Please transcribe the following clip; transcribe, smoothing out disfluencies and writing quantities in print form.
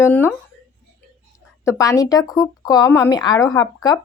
জন্য। তো পানিটা খুব কম, আমি আরও হাফ কাপ।